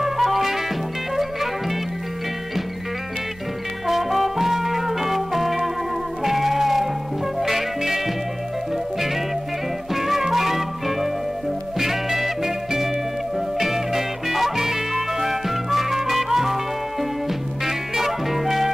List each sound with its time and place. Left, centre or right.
0.0 s music: centre
3.8 s music: centre
9.9 s music: centre
17.6 s music: centre